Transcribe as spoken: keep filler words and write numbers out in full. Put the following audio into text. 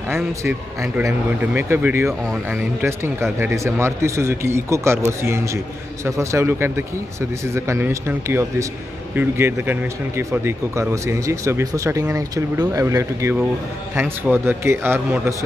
I am Sid and today I am going to make a video on an interesting car, that is a Maruti Suzuki Eeco Cargo C N G. So first I will look at the key. So this is the conventional key of this. You get the conventional key for the Eeco Cargo C N G. So before starting an actual video, I would like to give a thanks for the K R Motors.